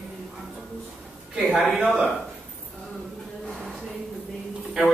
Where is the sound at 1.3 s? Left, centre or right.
Centre.